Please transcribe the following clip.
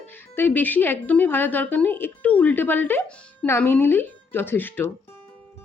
তাই বেশি একদমই ভাজার দরকার নেই, একটু উল্টে পাল্টে নামিয়ে নিলেই যথেষ্ট।